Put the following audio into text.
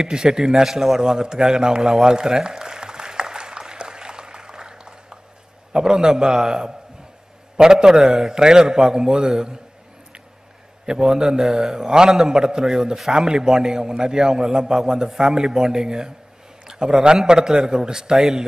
கீர்த்தி Shetty national award வாங்குறதுக்காக நான் உங்களை வாழ்த்துறேன். அப்புறம் இந்த படத்தோட ட்ரைலர் பார்க்கும்போது இப்போ வந்து அந்த ஆனந்தம் படத்தினுடைய அந்த ஃபேமிலி பாண்டிங், அவங்க நதியா அவங்களெல்லாம் பார்க்கும்போது அந்த ஃபேமிலி பாண்டிங்கு, அப்புறம் ரன் படத்தில் இருக்கிற ஒரு ஸ்டைல்.